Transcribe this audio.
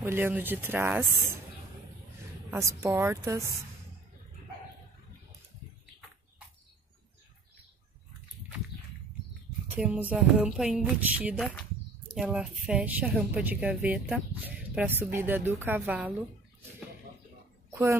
Olhando de trás, as portas. Temos a rampa embutida, ela fecha a rampa de gaveta para a subida do cavalo. Quando